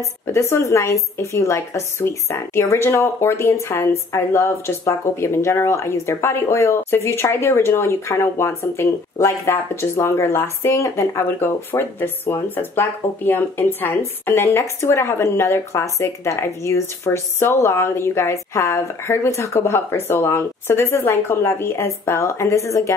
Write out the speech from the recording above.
But this one's nice if you like a sweet scent. The original or the Intense. I love just Black Opium in general. I use their body oil. So if you tried the original and you kind of want something like that but just longer lasting, then I would go for this one. So it's Black Opium Intense. And then next to it, I have another classic that I've used for so long that you guys have heard me talk about for so long. So this is Lancome La Vie Est Belle, and this is again